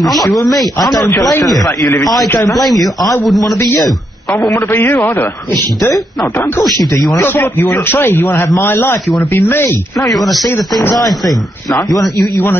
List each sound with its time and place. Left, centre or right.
0.0 s speech: centre
2.5 s speech: centre
3.5 s a man's voice: left
5.5 s speech: centre
7.2 s a man's voice: left
9.9 s speech: centre